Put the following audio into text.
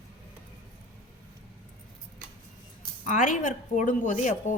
ஆரி work போடும்போது எப்போவுமே.